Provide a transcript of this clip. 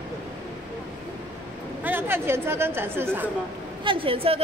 还有探险车跟展示场，探险车。